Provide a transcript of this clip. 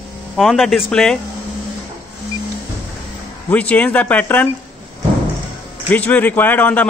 On the display, we change the pattern which we required on the